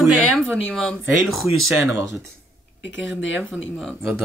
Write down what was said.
Een DM van iemand. Hele goede scène was het. Ik kreeg een DM van iemand. Wat dan?